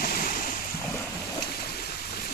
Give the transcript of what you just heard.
(no speech)